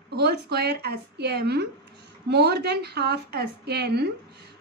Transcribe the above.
Whole square as M, more than half as N.